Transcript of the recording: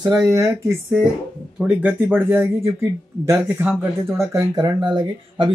दूसरा ये है कि इससे थोड़ी गति बढ़ जाएगी, क्योंकि डर के काम करते थोड़ा कहीं करंट ना लगे। अभी।